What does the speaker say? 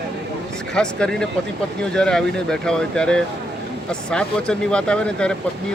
ખાસ કરીને પતિ પત્નીઓ જ્યારે આવીને બેઠા હોય ત્યારે આ સાત વચનની વાત આવે ને ત્યારે પત્નીઓ.